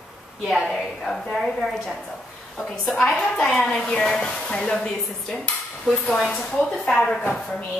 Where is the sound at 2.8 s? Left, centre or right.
Centre.